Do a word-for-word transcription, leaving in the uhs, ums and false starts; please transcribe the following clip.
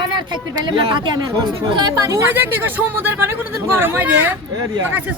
আর থাকতে পারলাম না, তাতে আমি আর তুই দেখবি সমুদ্রের পানি কোনোদিন গরম হয় রে।